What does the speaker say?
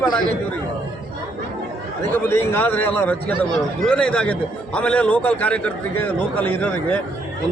ಬೇಡ ಆಗೈತಿ ಇವ್ರಿಗೆ. ಅದಕ್ಕೆ ಬದಲು ಹಿಂಗಾದ್ರೆ ಎಲ್ಲ ರೊಚ್ಚಿಗೆ ದುರ್ಗನೇ ಇದಾಗೈತೆ. ಆಮೇಲೆ ಲೋಕಲ್ ಕಾರ್ಯಕರ್ತರಿಗೆ, ಲೋಕಲ್ ಇರೋರಿಗೆ.